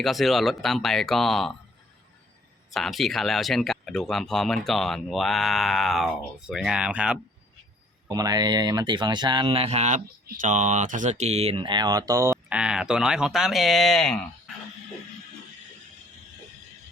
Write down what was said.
ก็ซื้อรถตั้มไปก็3-4คันแล้วเช่นกันมาดูความพร้อมกันก่อน ว้าว สวยงามครับ พวงมาลัย multifunction นะครับ จอ touch screen แอร์ auto ตัวน้อยของตั้มเอง